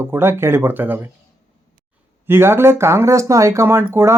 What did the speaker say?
ಕೂಡ ಕೇಳಿ ಬರ್ತಾ ಇದ್ದಾವೆ. ಈಗಾಗಲೇ ಕಾಂಗ್ರೆಸ್ನ ಹೈಕಮಾಂಡ್ ಕೂಡ.